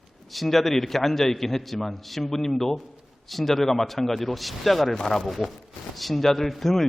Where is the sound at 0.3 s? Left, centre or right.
Centre.